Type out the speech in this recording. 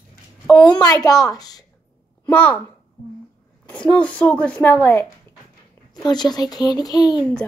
Oh my gosh. Mom, it smells so good. Smell it. It smells just like candy canes.